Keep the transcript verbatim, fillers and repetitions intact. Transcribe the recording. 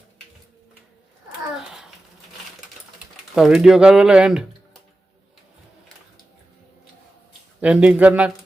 તો video કરવેલો, and ending કર નાખ.